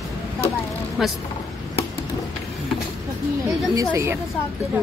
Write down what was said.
मस्त, ये सही है।